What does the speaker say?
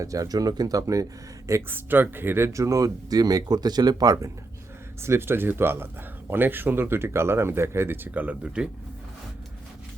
যার জন্য কিন্তু আপনি এক্সট্রা ঘেরের জন্য দিয়ে মেক করতে চাইলে পারবেন, স্লিভসটা যেহেতু আলাদা। অনেক সুন্দর দুটি কালার, আমি দেখাই দিচ্ছি কালার দুটি।